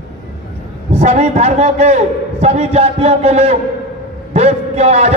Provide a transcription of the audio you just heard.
सभी धर्मों के, सभी जातियों के लोग देश के आजाद।